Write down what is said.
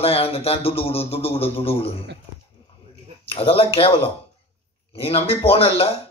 இழந்துட்டேன், துட்டு கொடு துட்டு கொடு துட்டு கொடுன்னு. அதெல்லாம் கேவலம். நீ நம்பி போனல்ல.